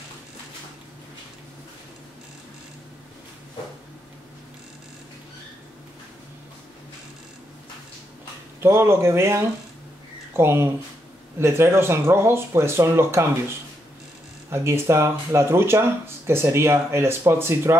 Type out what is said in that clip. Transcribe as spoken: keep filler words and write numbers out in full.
Todo lo que vean con letreros en rojos, pues son los cambios. Aquí está la trucha, que sería el Spot Sea Trout.